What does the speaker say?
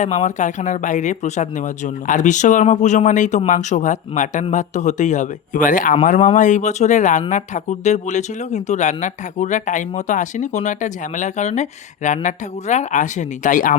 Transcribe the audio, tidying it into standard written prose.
মামার কারখানার বাইরে প্রসাদ নেওয়ার জন্য। আর বিশ্বকর্মা পুজো মানেই তো মাংস ভাত, মাটন ভাত তো হতেই হবে। এবারে আমার মামা এই বছরে রান্নার ঠাকুরদের বলেছিল, কিন্তু রান্নার ঠাকুররা টাইম মতো আসেনি, কোনো একটা ঝামেলার কারণে রান্নার ঠাকুররা আর আসেনি। তাই।